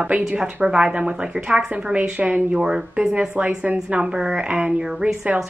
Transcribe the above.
But you do have to provide them with like your tax information, your business license number, and your resale